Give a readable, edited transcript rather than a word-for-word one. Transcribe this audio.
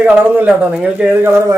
കളറൊന്നുമില്ല കേട്ടോ, നിങ്ങൾക്ക് ഏത് കളർ.